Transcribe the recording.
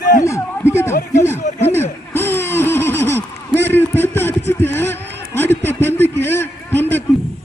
இல்ல விக்கெட்டா? இல்ல என்ன? ஒரு பந்து அடிச்சுட்டு அடுத்த பந்துக்கு கம்பேக்.